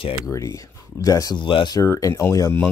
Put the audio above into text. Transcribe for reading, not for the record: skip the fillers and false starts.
Integrity. That's lesser and only among.